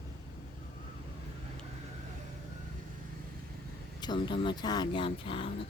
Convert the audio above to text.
ชมธรรมชาติยามเช้านะคะ